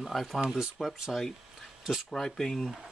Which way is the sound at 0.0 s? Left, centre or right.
Centre.